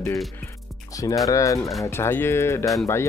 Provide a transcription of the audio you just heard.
Ada sinaran cahaya dan bayang.